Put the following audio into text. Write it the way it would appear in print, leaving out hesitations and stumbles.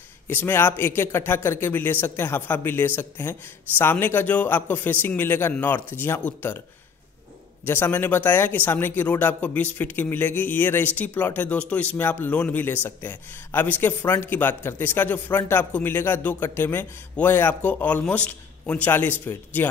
इसमें आप एक एक कट्ठा करके भी ले सकते हैं, हाफ हाफ भी ले सकते हैं। सामने का जो आपको फेसिंग मिलेगा नॉर्थ, जी हाँ उत्तर। जैसा मैंने बताया कि सामने की रोड आपको 20 फीट की मिलेगी। ये रजिस्ट्री प्लॉट है दोस्तों, इसमें आप लोन भी ले सकते हैं। अब इसके फ्रंट की बात करते हैं। इसका जो फ्रंट आपको मिलेगा 2 कट्ठे में, वो है आपको ऑलमोस्ट 39 फीट। जी हाँ।